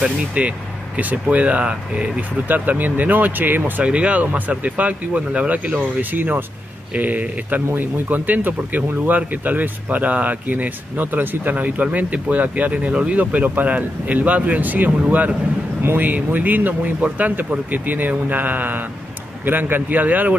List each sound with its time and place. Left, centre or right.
0.3 s speech: right
2.4 s speech: right
3.8 s speech: right